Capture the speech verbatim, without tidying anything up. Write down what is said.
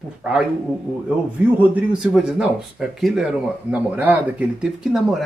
Aí eu, eu, eu ouvi o Rodrigo Silva dizer, não, aquilo era uma namorada que ele teve. Que namorada?